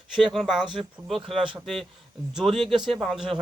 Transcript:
সে এখন বাংলাদেশের ফুটবল খেলার সাথে জড়িয়ে গেছে। বাংলাদেশের।